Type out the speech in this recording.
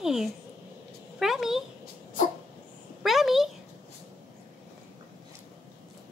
Remy. Remy.